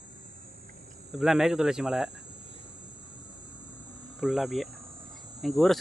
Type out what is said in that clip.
இப்படிலாம் மேற்கு தொடர்ச்சி மலை ஃபுல்லாக அப்படியே எங்கள் ஊரை.